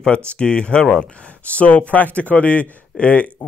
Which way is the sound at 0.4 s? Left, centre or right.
Centre.